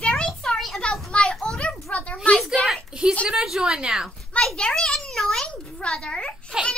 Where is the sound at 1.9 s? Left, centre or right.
Left.